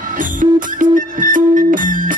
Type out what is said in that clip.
(no speech)